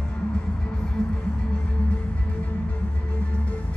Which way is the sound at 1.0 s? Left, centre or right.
Centre.